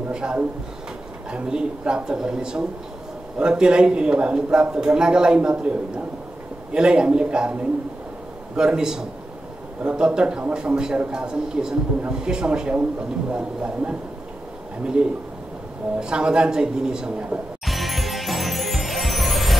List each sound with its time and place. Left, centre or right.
0.1 s a man's voice: centre
15.0 s a man's voice: right
17.6 s music: centre